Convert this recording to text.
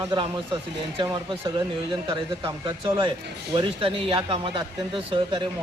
ग्रामस्थ असेल यांच्यामार्फत सगळं नियोजन करायचं कामकाज चालू आहे. वरिष्ठांनी या कामात अत्यंत सहकार्य.